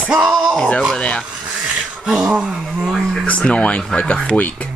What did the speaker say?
He's over there. Snoring like a freak.